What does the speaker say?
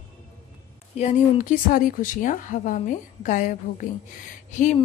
यानी उनकी सारी खुशियाँ हवा में गायब हो गईं। ही।